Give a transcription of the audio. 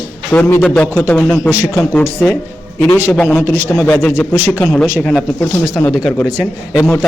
কর্মীদের দক্ষতা উন্নয়ন প্রশিক্ষণ কোর্সে 30 এবং 29তম ব্যাচের যে প্রশিক্ষণ হলো সেখানে আপনি প্রথম স্থান অধিকার করেছেন। এই মুহূর্তে।